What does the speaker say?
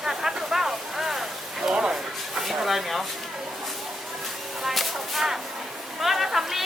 ชัดอยู่เปล่าเออ โลอร่อยอันนี้อะไรเหมียว อะไรของข้าเฟิร์สเอาสำลี